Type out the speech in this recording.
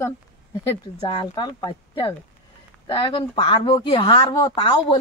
একটু জাল টাল পাততে হবে। তা এখন পারবো কি হারবো তাও বল।